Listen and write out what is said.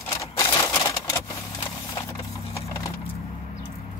(no speech)